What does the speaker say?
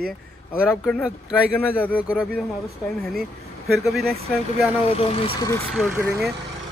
अगर आप करना ट्राई करना चाहते हो करो, अभी तो हमारे पास टाइम है नहीं, फिर कभी नेक्स्ट टाइम कभी आना होगा तो हम इसको भी एक्सप्लोर करेंगे।